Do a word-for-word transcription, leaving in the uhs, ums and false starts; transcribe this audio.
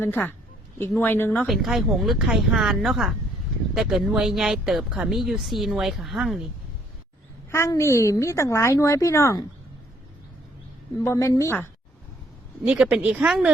นั่นค่ะ อีกหน่วยหนึ่งเนาะเป็นไข่หงส์หรือไข่ห่านเนาะค่ะ แต่ก็หน่วยใหญ่เติบค่ะ มีอยู่สี่หน่วยค่ะห้างนี่ ห้างนี่มีตั้งหลายหน่วยพี่น้อง บ่แม่นมีค่ะ นี่ก็เป็นอีกห้างหนึ่ง